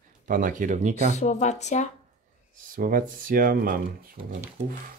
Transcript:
Pana kierownika. Słowacja. Słowacja, mam Słowaków.